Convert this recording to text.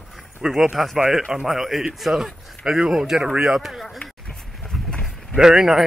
We will pass by it on mile 8, so maybe we'll get a re-up. Very nice.